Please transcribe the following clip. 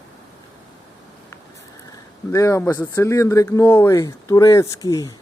Дивимося, циліндрик новий, турецький.